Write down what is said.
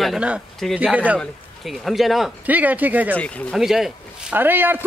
है ना? ठीक है, जाओ। ठीक है, हम जाए ना? ठीक है, ठीक है, जाओ। ठीक है, हम ही जाए। अरे यार।